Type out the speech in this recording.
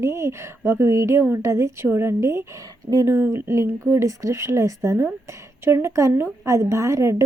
ఒక వీడియో ఉంటుంది, చూడండి. నేను లింకు డిస్క్రిప్షన్లో ఇస్తాను. చూడండి, కన్ను అది బాగా రెడ్.